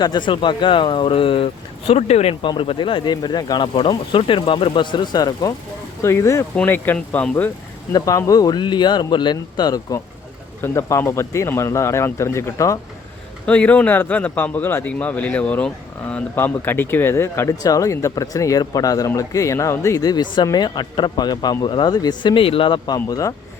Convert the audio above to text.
அஜசல் பார்க்க ஒரு சுருட்டை விரியன் பாம்பு பார்த்தீங்களா, இதேமாரி தான் காணப்படும். சுருட்டை விரியன் பாம்பு ரொம்ப சிறுசாக இருக்கும். ஸோ இது பூனைக்கண் பாம்பு. இந்த பாம்பு ஒல்லியாக ரொம்ப லென்த்தாக இருக்கும். ஸோ இந்த பாம்பை பற்றி நம்ம நல்லா அடையாளம் தெரிஞ்சுக்கிட்டோம். ஸோ இரவு நேரத்தில் அந்த பாம்புகள் அதிகமாக வெளியில் வரும். அந்த பாம்பு கடிக்கவே அது கடித்தாலும் இந்த பிரச்சனை ஏற்படாது நம்மளுக்கு. ஏன்னா வந்து இது விஷமே அற்ற பாம்பு, அதாவது விஷமே இல்லாத பாம்பு தான்.